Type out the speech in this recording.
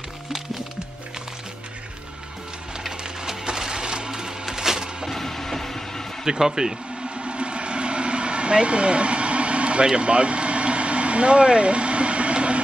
The coffee. Making it. Is that your mug? No.